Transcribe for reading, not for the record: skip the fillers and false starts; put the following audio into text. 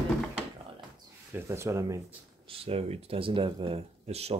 Vertical dry lights. Yes, that's what I meant. So it doesn't have a soft.